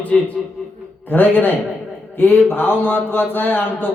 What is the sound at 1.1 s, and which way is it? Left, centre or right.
Speech, left.